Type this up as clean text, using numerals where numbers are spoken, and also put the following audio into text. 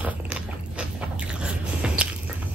(no speech)